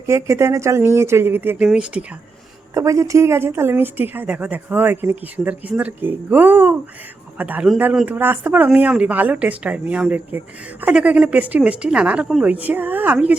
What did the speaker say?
Cake খেতে এনে চল নিয়ে চলে যাবি, তুই একটু মিষ্টি খা। তো বলছে ঠিক আছে তাহলে মিষ্টি খাই। দেখো দেখো এখানে কী সুন্দর কী সুন্দর কেক গো, বাবা দারুণ দারুণ, তোমরা আসতে পারো মিয়ামরি, ভালো টেস্ট হয় মিয়ামরির কেক। আর দেখো এখানে পেস্ট্রি মেস্ট্রি নানা রকম রয়েছে। আমি কিছু।